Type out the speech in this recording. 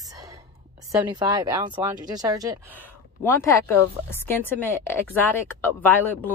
75 ounce laundry detergent. 1 pack of Skintimate Exotic Violet Bloom.